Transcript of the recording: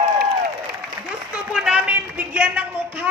Gusto po namin bigyan ng mukha.